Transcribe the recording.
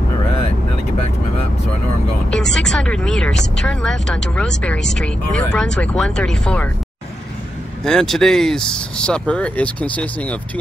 All right, now to get back to my map so I know where I'm going. In 600 meters, turn left onto Roseberry Street, New Brunswick 134. And today's supper is consisting of 2